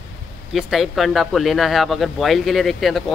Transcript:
किस टाइप का अंडा आपको लेना है। आप अगर बॉयल के लिए देखते हैं तो कौन